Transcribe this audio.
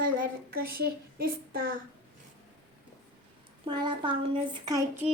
Colour कसे दिसता. मला पाहूनच खायची.